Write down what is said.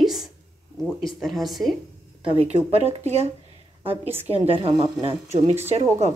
वो इस तरह से तवे के ऊपर रख दिया। अब इसके अंदर हम अपना जो मिक्सचर होगा।